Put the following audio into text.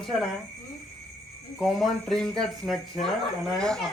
છે ને common trinket snake છે અને.